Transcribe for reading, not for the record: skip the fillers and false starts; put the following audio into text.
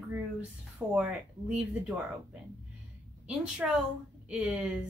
Grooves for Leave the Door Open. Intro is